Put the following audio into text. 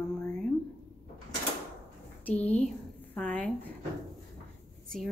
Room D5.